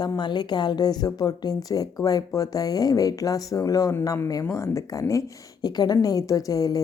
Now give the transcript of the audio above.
మళ్ళీ calories proteins ఎక్కువ అయిపోతాయి, వెయిట్ లాస్లో ఉన్నాం మేము, అందుకని ఇక్కడ నెయ్యితో చేయలేదు.